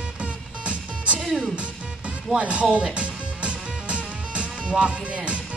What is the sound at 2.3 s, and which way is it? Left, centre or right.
Speech, right.